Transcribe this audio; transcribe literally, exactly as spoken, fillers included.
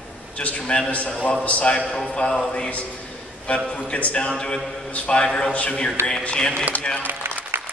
Just tremendous. I love the side profile of these. But when it gets down to it, this five-year-old should be your grand champion cow.